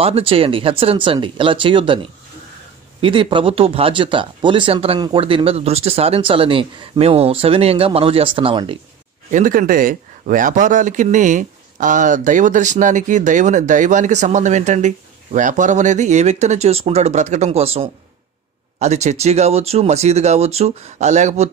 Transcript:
Warn చేయండి, హెచ్చరించండి, ఇలా చేయొద్దని. ఇది ప్రభుత్వ బాధ్యత. పోలీస్ యంత్రాంగం కూడా దీని మీద దృష్టి సారించాలని మేము సవినయంగా మనవి చేస్తున్నామండి. ఎందుకంటే వ్యాపారాలకి ఆ దైవ దర్శనానికి దైవానికి సంబంధం ఏంటండి? వ్యాపారం అనేది ఏ వ్యక్తిని చేసుకుంటాడు బ్రతకటం కోసం. అది చర్చి కావచ్చు, మసీదు కావచ్చు, లేకపోతే.